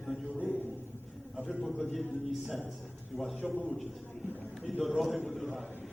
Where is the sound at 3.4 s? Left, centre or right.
Left.